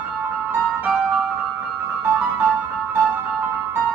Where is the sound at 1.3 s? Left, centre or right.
Centre.